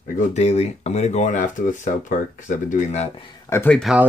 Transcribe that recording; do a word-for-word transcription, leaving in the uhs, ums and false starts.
I go daily. I'm gonna go on after with South Park because I've been doing that. I play Paladins.